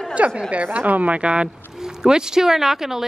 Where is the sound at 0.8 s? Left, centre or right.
Right.